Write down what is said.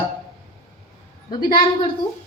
बबी, दार उघड तू.